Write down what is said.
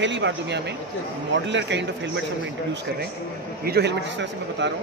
पहली बार दुनिया में modular kind of helmets हम इंट्रोड्यूस कर रहे हैं। ये जो हेलमेट जिस तरह से मैं बता रहा हूँ।